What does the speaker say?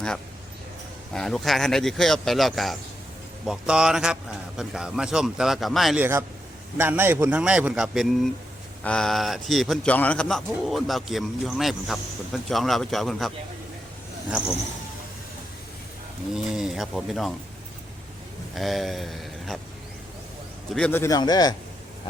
นะครับ ลูกค้าท่านใดที่เคยเอาไปแล้วก็ บอกต่อนะครับเพิ่นก็มาชมแต่ว่าก็ไม่เรียกครับ ด้านในพุ่นทางในพุ่นก็เป็น ที่เพิ่นจองแล้วนะครับเนาะพูนบ่าวเกมอยู่ข้างในพุ่นครับเพิ่นจองแล้วไปจอดพุ่นครับ นะครับผม นี่ครับผมพี่น้อง เออนะครับ จะเรียมด้วยพี่น้องเด้อ